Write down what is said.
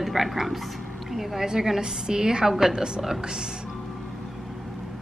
The breadcrumbs. You guys are gonna see how good this looks.